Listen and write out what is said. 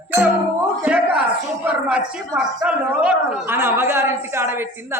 కేక సూపర్ మచ్చి పక్క లోకల్ అని అవ్వగారింటి కాడ పెట్టింది.